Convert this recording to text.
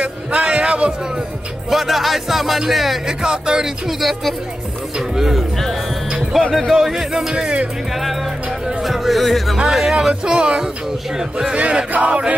I ain't have a, but the ice on my neck, it cost 32 just to. That's what it is. But to go hit them licks. I ain't have a tour. In a car.